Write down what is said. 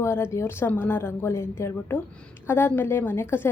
ವಾರ ದೇವ್ರ ಸಮಾನ ರಂಗೋಲಿ ಅಂತ ಹೇಳ್ಬಿಟ್ಟು. ಅದಾದಮೇಲೆ ಮನೆ ಕಸ.